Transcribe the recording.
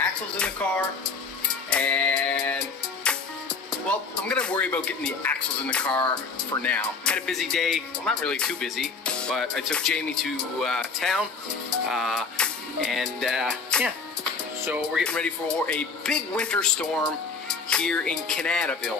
Axles in the car, and well, I'm gonna worry about getting the axles in the car for now. Had a busy day, well, not really too busy, but I took Jamie to town, yeah, so we're getting ready for a big winter storm here in Canadaville.